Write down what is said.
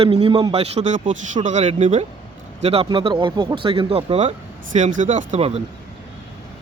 Minimum 2200 থেকে 2500 টাকা rate নেবে, যেটা আপনাদের অল্প খরচায় কিন্তু আপনারা সিএমসিতে আসতে পারবেন।